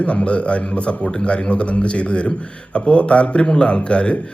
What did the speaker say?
നമ്മൾ അതിനുള്ള സപ്പോർട്ടും കാര്യങ്ങളൊക്കെ നിങ്ങൾക്ക് ചെയ്തു തരും. അപ്പോൾ താല്പര്യമുള്ള ആൾക്കാർ